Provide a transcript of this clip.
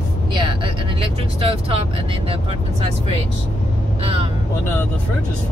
Yeah, an electric stovetop and then the apartment size fridge. Well, no, the fridge is